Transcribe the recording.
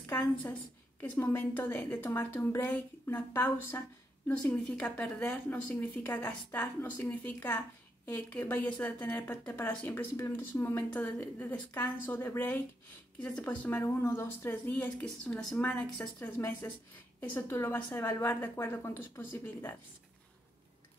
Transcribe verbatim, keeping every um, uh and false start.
Descansas, que es momento de, de tomarte un break, una pausa. No significa perder, no significa gastar, no significa eh, que vayas a detenerte para siempre. Simplemente es un momento de, de, de descanso, de break. Quizás te puedes tomar uno, dos, tres días, quizás una semana, quizás tres meses. Eso tú lo vas a evaluar de acuerdo con tus posibilidades.